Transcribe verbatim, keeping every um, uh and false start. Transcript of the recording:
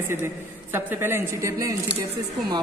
कैसे दें। सबसे पहले इंची टेप लें, इंची टेप से इसको माप।